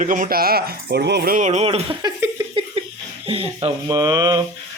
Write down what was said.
ಮುಟ್ಟ ಹೊಡ್ಬೋ ಹೊಡ್ಬೋ ಹೊಡ್ಬೋ ಹೊಡ್ಬೋ ಅಮ್ಮ.